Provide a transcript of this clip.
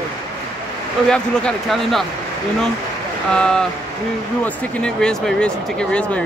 But we have to look at the calendar, you know. We was taking it race by race, we take it race by